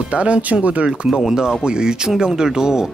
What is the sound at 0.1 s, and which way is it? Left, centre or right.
Speech, right.